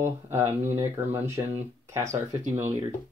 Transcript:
Munich or Munchen Cassart 50mm.